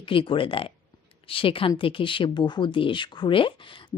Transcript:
বিক্রি করে দেয়। সেখান থেকে সে বহু দেশ ঘুরে।